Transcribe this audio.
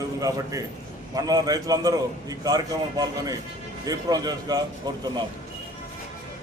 కాబట్టి మండల రైతులందరూ ఈ కార్యక్రమంలో పాల్గొని జయప్రదం చేసుగా కోరుతున్నాం.